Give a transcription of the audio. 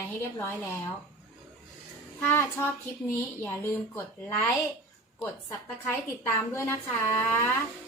ให้เรียบร้อยแล้ว ถ้าชอบคลิปนี้อย่าลืมกดไลค์ กด Subscribe ติดตามด้วยนะคะ